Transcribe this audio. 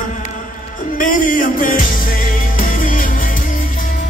Maybe I'm crazy, maybe I'm weak.